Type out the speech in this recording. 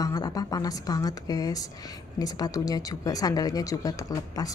Banget apa, panas banget guys. Ini sepatunya juga, sandalnya juga terlepas.